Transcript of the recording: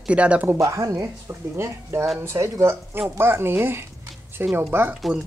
Tidak ada perubahan ya sepertinya. Dan saya juga nyoba nih, saya nyoba.